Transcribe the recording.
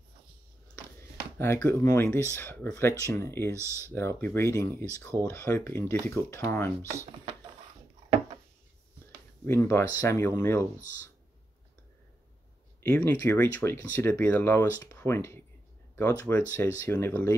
Good morning. This reflection that I'll be reading is called Hope in Difficult Times, written by Samuel Mills. Even if you reach what you consider to be the lowest point, God's word says he'll never leave.